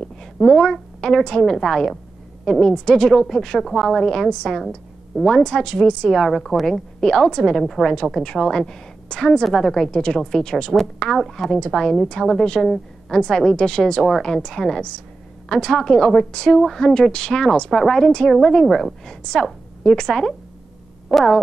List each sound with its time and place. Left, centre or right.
0.2 s a woman's voice: centre
2.4 s a woman's voice: centre
4.1 s a woman's voice: centre
4.5 s a woman's voice: centre
5.4 s a woman's voice: centre
6.1 s speech: centre
6.6 s a woman's voice: centre
8.2 s a woman's voice: centre
21.1 s a sound: centre